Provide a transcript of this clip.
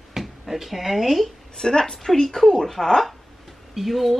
Okay, so that's pretty cool, huh? Your